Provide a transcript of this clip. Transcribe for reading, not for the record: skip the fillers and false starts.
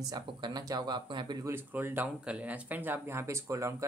आपको करना क्या होगा, आपको यहाँ पे बिल्कुल स्क्रॉल डाउन कर लेना है। फ्रेंड्स आप यहाँ पे स्क्रॉल डाउन कर।